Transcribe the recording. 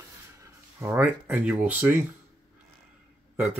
All right, and you will see that the